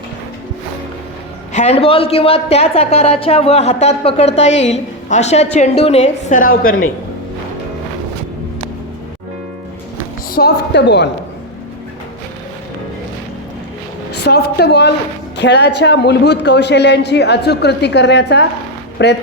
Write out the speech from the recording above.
Handball किंवा त्याच आकाराच्या व हातात पकडता येईल अशा चेंडूने सराव करणे. सॉफ्टबॉल. सॉफ्टबॉल खेळाच्या मूलभूत कौशल्यांची अचूक कृती करण्याचा प्रयत्न.